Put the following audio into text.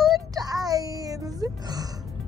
Valentine's.